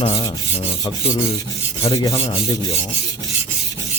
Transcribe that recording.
각도를 다르게 하면 안 되고요.